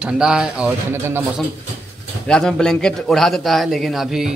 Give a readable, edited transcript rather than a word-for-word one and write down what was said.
ठंडा है और ठंडा ठंडा मौसम, रात में ब्लैंकेट उड़ा देता है, लेकिन अभी।